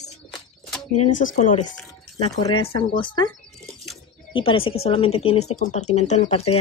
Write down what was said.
Miren esos colores. La correa es angosta y parece que solamente tiene este compartimento en la parte de